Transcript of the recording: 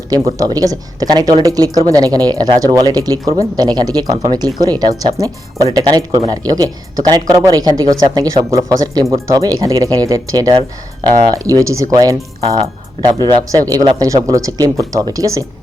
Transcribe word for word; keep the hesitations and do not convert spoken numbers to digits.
Claim করতে হবে, ঠিক আছে? তো কানেক্ট ওয়ালেটে ক্লিক করবেন, দেন এখানে রাজার ওয়ালেটে ক্লিক করবেন, দেন এখান থেকে কনফার্মে ক্লিক করে এটা হচ্ছে আপনি ওয়ালেটটা কানেক্ট করবেন আর কি, ওকে। তো কানেক্ট করার পর এখান থেকে হচ্ছে আপনাকে সবগুলো ফসেট ক্লেম করতে হবে। এখান থেকে দেখেন এদের tender, USDC coin, W রাপস, এগুলো আপনাকে সবগুলো হচ্ছে ক্লেম করতে হবে, ঠিক আছে?